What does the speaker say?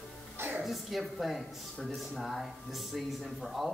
Just give thanks for this night, this season, for all.